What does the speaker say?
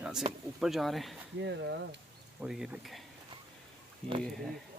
यहाँ से ऊपर जा रहे हैं और ये देखें, ये है।